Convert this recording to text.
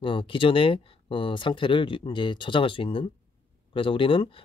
기존의 상태를 이제 저장할 수 있는. 그래서 우리는